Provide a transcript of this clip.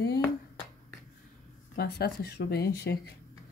وسطش رو به این شکل.